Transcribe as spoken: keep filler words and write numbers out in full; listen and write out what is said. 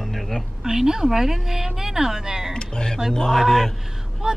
In there though. I know, right? Didn't they have Nana in there? I have like, what? no idea. What?